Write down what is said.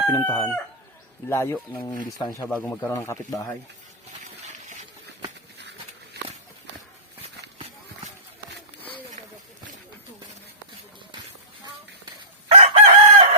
Pinuntahan. Layo ng distansya bago magkaroon ng kapitbahay.